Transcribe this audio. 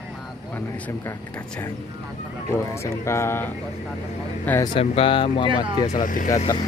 Mana SMK kita cari. Oh, SMK Muhammadiyah Salatiga.